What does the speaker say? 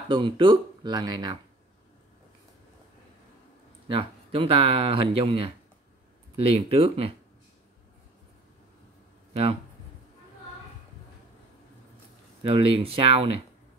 Tuần trước là ngày nào? Rồi, chúng ta hình dung nha. Liền trước nè. Được không? Rồi liền sau nè.